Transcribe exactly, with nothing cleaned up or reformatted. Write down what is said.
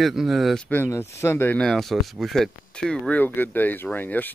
Getting, uh, it's been Sunday now, so it's, we've had two real good days of rain. Yesterday.